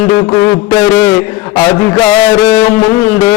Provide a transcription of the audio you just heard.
കൂട്ടരെ, അധികാരമുണ്ടോ?